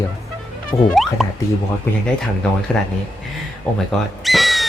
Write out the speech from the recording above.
โอ้โห ขนาดตีบอสกูยังได้ถังน้อยขนาดนี้ โอ้ my god.